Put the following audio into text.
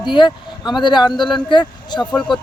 দিয়ে আমাদের এই আন্দোলনকে সফল করতে।